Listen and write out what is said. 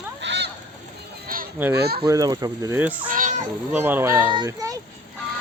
Evet, buraya da bakabiliriz. Burada da var bayağı bir.